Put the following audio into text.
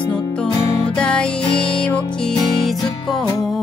の灯台を築こう。